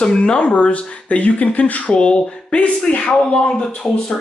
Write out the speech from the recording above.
Some numbers that you can control basically how long the toaster